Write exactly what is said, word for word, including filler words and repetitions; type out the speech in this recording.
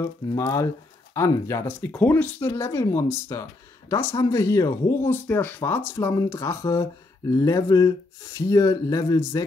Mal an. Ja, das ikonischste Levelmonster. Das haben wir hier. Horus der Schwarzflammendrache, Level vier, Level sechs.